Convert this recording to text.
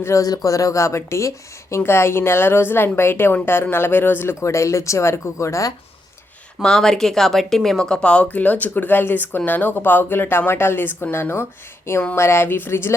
రోజులు కుదరవు కాబట్టి ఇంకా ఈ నెల రోజులు ఆయన బయటే ఉంటారు. 40 రోజులు కూడా ఇల్లు వచ్చే వరకు కూడా. మా వరకే కాబట్టి మేము ఒక పావు కిలో చిక్కుడుకాయలు తీసుకున్నాను, ఒక పావు కిలో టమాటాలు తీసుకున్నాను. మరి అవి ఫ్రిడ్జ్లో.